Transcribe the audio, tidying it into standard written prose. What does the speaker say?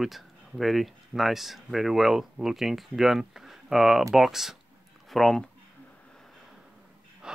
Very nice, very well looking gun box from.